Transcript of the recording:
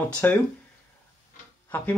2. Happy